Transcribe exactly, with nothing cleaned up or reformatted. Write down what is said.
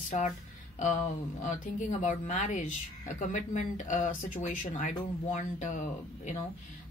Start uh, uh, thinking about marriage, a commitment uh, situation. I don't want, uh, you know,